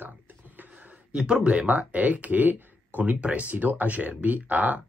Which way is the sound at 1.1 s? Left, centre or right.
Centre.